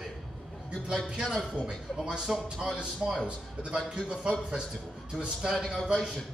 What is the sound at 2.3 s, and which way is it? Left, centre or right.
A man's voice, centre.